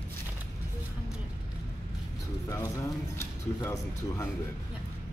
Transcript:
200. 2,000, 2,200. Yeah.